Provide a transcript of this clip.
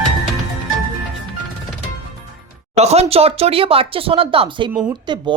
যখন চড়চড়িয়ে বাড়ছে সোনার দাম, সেই মুহূর্তে।